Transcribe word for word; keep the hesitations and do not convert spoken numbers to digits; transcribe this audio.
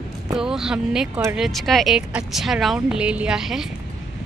तो हमने कॉलेज का एक अच्छा राउंड ले लिया है।